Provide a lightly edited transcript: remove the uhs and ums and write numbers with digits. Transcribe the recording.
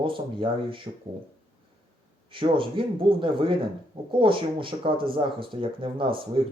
Носом лявій щоку. Що ж, він був не винен. У кого ж йому шукати захисту, як не в нас, своїх?